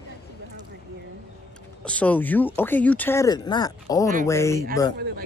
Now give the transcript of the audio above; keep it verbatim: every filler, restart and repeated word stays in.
So you, okay, you tatted not all the way, but. Really like.